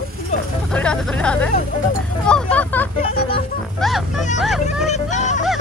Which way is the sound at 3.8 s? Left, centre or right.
Centre.